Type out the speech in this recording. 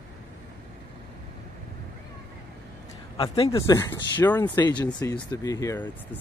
I think this insurance agency used to be here. It's this